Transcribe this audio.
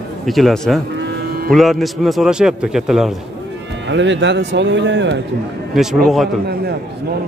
Ikkalasi, ha? Bular necha puldan so'rashyapti kattalarni? Hali dada savdo bo'lgan yo'q aka. Necha pul baho aytildi?